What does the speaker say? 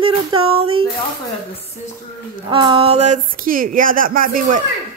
Little dolly. They also had the sisters. Oh, that's cute. Yeah, that might be what.